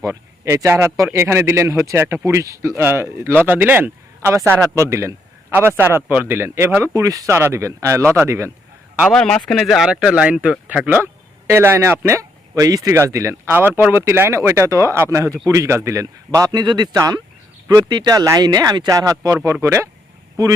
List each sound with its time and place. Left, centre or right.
0.0 s speech: right
4.8 s speech: right
6.9 s speech: right
9.1 s speech: centre
10.8 s speech: right
13.5 s speech: right
16.9 s speech: right
17.7 s speech: right
19.6 s speech: right